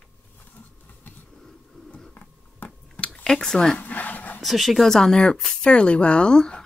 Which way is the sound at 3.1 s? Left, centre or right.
Centre.